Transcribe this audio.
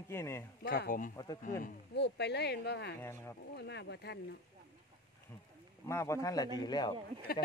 กี้นี่ ครับผม ว่าแตะคืน วูบไปเลยเห็นบ่ค่ะ แม่นครับ โอ้ย มาบ่ทันเนาะ มาบ่ทันละดีแล้ว